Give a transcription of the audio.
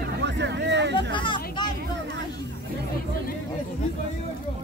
Boa cerveja!